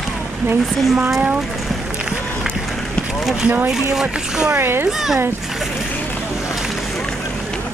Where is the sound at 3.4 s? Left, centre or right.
Right.